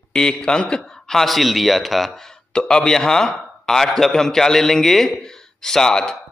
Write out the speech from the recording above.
एक अंक हासिल दिया था। तो अब यहाँ 8 जगह पे हम क्या ले लेंगे? 7।